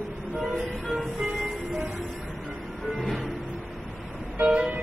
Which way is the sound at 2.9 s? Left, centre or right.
Centre.